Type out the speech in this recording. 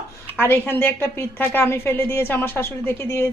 আর এখান দিয়ে একটা পিঠ থাকা আমি ফেলে দিয়েছি, আমার শাশুড়ি দেখে দিয়ে।